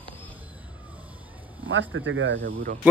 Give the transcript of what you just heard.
મસ્ત જગ્યા છે ભૂરો.